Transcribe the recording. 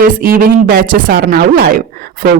Evening batches are now live. For